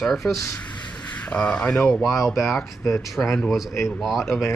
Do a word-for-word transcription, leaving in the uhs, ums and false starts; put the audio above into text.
Surface. Uh, I know a while back the trend was a lot of